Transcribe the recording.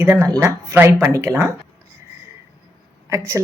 இதை நல்லா ஃப்ரை பண்ணிக்கலாம். ஆக்சுவலாக.